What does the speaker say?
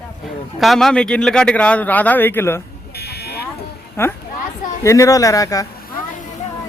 Comma మీకు ఇండ్ల కాటికి రాదా వెహికల్? ఎన్ని రోజులే రాక?